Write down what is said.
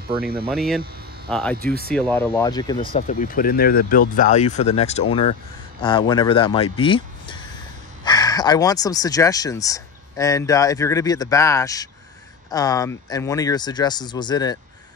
Burning the money in. I do see a lot of logic in the stuff that we put in there that build value for the next owner, whenever that might be. I want some suggestions. And if you're going to be at the bash, and one of your suggestions was in it,